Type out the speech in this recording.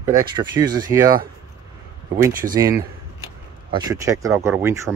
Got extra fuses here. The winch is in. I should check that I've got a winch.